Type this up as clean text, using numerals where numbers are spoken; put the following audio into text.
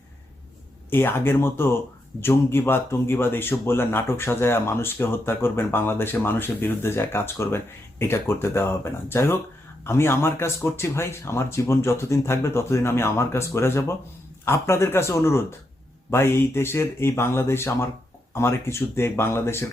এই আগের মতো জঙ্গিবাদ টঙ্গিবাদ এইসব বলে নাটক সাজায়া মানুষকে হত্যা করবেন, বাংলাদেশের মানুষের বিরুদ্ধে যায় কাজ করবেন, এটা করতে দেওয়া হবে না। যাই হোক, আমি আমার কাজ করছি ভাই, আমার জীবন যতদিন থাকবে ততদিন আমি আমার কাজ করে যাব। আপনাদের কাছে অনুরোধ ভাই, এই দেশের, এই বাংলাদেশ আমার কিছু দেখ, বাংলাদেশের।